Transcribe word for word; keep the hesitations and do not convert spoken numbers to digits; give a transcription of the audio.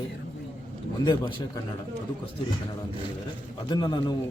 ಒಂದೇ ಭಾಷೆ ಕನ್ನಡ, ಅದು ಕಸ್ತೂರಿ ಕನ್ನಡ ಅಂತ ಹೇಳಿದ್ದಾರೆ. ಅದನ್ನು ನಾನು.